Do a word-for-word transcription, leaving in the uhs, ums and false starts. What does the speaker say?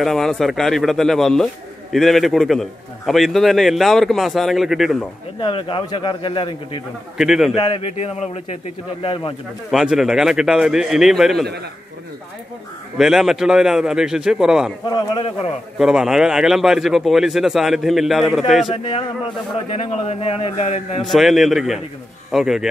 മാണ് സർക്കാർ ഇവിടെ തന്നെ വന്ന് ഇതിനു വേണ്ടി കൊടുക്കുന്നത്. അപ്പോൾ ഇന്ന് തന്നെ എല്ലാവർക്കും ആ സാധനങ്ങൾ കിട്ടിയിട്ടുണ്ടോ? എല്ലാവർക്കും, ആവശ്യക്കാർക്ക് എല്ലാവരും കിട്ടിയിട്ടുണ്ട്. കിട്ടിയിട്ടുണ്ട്. എല്ലാവരും വീട്ടിൽ നമ്മളെ വിളിച്ചെത്തിച്ചിട്ട് എല്ലാവരും വാങ്ങിച്ചിട്ടുണ്ട്. വാങ്ങിച്ചിട്ടുണ്ട്. കാരണം കിട്ടാതെ ഇത് ഇനിയും വരുമെന്ന്. വില മറ്റുള്ളതിനെ അപേക്ഷിച്ച് കുറവാണ്, കുറവാണ്, വളരെ കുറവാണ്. കുറവാണ്. അകലം പാലിച്ച് ഇപ്പോൾ പോലീസിന്റെ സാന്നിധ്യം ഇല്ലാതെ പ്രത്യേകിച്ച് തന്നെയാണ് നമ്മൾ നമ്മുടെ ജനങ്ങൾ തന്നെയാണ് എല്ലാവരും സ്വയം നിയന്ത്രിക്കുകയാണ്. Okay okay.